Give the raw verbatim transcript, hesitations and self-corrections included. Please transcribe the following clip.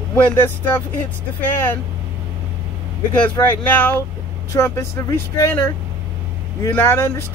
When this stuff hits the fan. Because right now, Trump is the restrainer. You're not understanding.